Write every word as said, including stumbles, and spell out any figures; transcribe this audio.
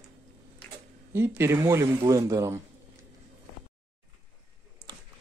И перемолим блендером.